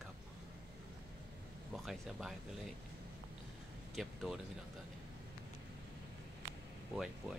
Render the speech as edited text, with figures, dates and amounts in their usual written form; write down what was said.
ครับ บ่ค่อยสบายก็เลยเก็บตัวด้วยพี่น้องตอนนี้ ป่วยป่วย